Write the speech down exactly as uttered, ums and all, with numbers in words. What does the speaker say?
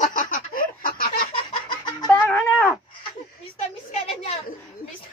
Tama na! Miss na miss ka na niya. Miss.